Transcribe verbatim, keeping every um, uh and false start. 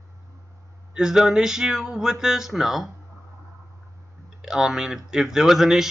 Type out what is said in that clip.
Is there an issue with this? No. I mean, if, if there was an issue,